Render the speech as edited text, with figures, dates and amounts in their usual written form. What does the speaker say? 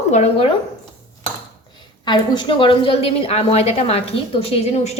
গরম গরম। আর উষ্ণ গরম জল দিয়ে আমি ময়দাটা মাখি, তো সেই জন্য উষ্ণ।